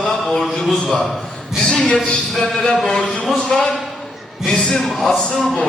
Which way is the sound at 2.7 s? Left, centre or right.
Centre.